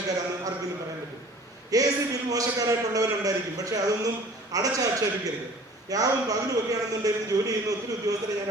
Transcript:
മോശക്കാരാന്ന് ആർക്കെങ്കിലും പറയാൻ പറ്റും? KSEBയിൽ മോശക്കാരായിട്ടുള്ളവരുണ്ടായിരിക്കും, പക്ഷെ അതൊന്നും അടച്ചാക്ഷേപിക്കരുത്. രാവും പകലും ഒക്കെ ആണെന്നുണ്ടെങ്കിൽ ജോലി ചെയ്യുന്ന ഒത്തിരി ഉദ്യോഗസ്ഥരെ ഞാൻ.